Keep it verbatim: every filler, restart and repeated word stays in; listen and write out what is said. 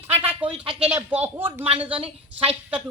ফাটা কৰি থাকিলে বহুত মানুহজনী স্বাস্থ্যটো।